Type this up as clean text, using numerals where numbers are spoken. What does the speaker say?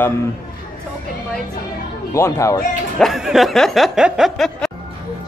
Blonde power.